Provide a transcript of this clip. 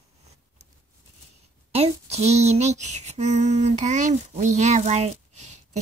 Okay, next time we have our.